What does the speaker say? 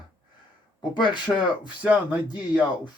По-перше, вся надія.